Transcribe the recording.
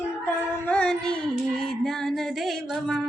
Chintamani Dnyandev.